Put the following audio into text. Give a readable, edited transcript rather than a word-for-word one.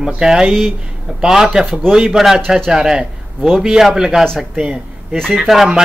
मकई पाक अफगोई बड़ा अच्छा चारा है, वो भी आप लगा सकते हैं। इसी तरह।